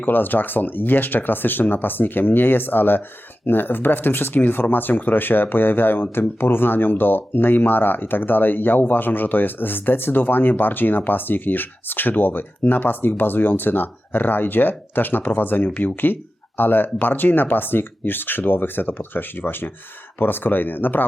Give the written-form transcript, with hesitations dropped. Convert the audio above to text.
Nicolas Jackson jeszcze klasycznym napastnikiem nie jest, ale wbrew tym wszystkim informacjom, które się pojawiają, tym porównaniom do Neymara i tak dalej, ja uważam, że to jest zdecydowanie bardziej napastnik niż skrzydłowy. Napastnik bazujący na rajdzie, też na prowadzeniu piłki, ale bardziej napastnik niż skrzydłowy, chcę to podkreślić właśnie po raz kolejny. Naprawdę.